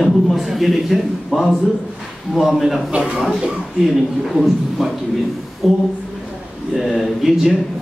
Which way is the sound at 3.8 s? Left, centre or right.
Centre.